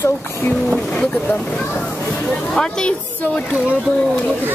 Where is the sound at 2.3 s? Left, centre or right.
Centre.